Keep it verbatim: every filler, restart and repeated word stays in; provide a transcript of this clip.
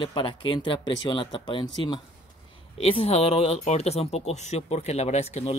Para que entre a presión la tapa de encima. Este asador ahorita está un poco sucio porque la verdad es que no